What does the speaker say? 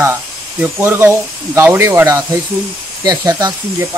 ते कोरगाव गावडेवाडा थंयसून त्या शेतांतसून जे.